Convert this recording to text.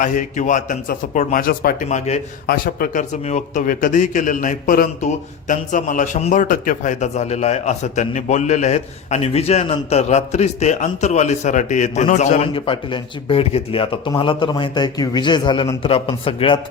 आहे किंवा त्यांचा सपोर्ट माझ्याच पाठीमागे आहे, अशा प्रकारचं मी वक्तव्य कधीही केलेलं नाही, परंतु त्यांचा मला 100% फायदा झालेला आहे असं त्यांनी बोललेले आहेत. आणि विजयानंतर रात्रीच ते अंतरवाली सराटी येथे मनोज जरांगे पाटील यांची भेट घेतली. आता तुम्हाला तर माहित आहे की विजय झाल्यानंतर आपण सगळ्यात